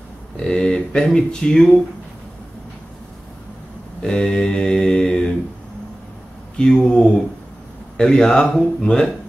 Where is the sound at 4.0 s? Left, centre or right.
Centre.